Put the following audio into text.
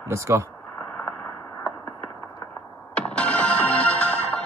Let's go.